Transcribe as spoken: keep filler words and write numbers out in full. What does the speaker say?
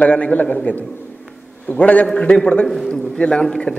लगाने को लगा कहते हैं। तो घोड़ा जब खड्डे में पड़ता है तो पीछे लगाने के खड्डे।